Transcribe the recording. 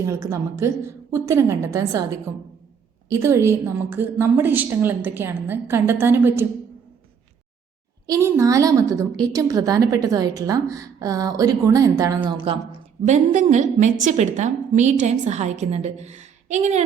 നമുക്ക് ഉത്തരം കണ്ടെത്താൻ സാധിക്കും. ഇതുവഴി നമുക്ക് നമ്മുടെ ഇഷ്ടങ്ങൾ എന്തൊക്കെയാണെന്ന് കണ്ടെത്താനും പറ്റും. ഇനി നാലാമത്തതും ഏറ്റവും പ്രധാനപ്പെട്ടതുമായിട്ടുള്ള ഒരു ഗുണം എന്താണെന്ന് നോക്കാം. ബന്ധങ്ങൾ മെച്ചപ്പെടുത്താൻ മീ ടൈം സഹായിക്കുന്നുണ്ട്. എങ്ങനെയാണ്?